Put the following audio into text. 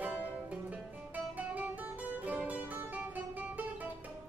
(no speech)